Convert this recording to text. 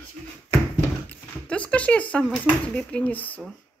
Да скажи, я сам возьму, тебе принесу.